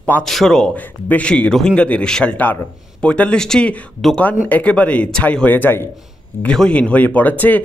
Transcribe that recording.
500-রও বেশি রোহিঙ্গাদের শেল্টার। 45টি দোকান একেবারে ছাই হয়ে যায়। গৃহহীন হয়ে পড়েছে।